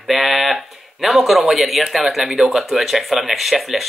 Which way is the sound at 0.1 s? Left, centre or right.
Centre.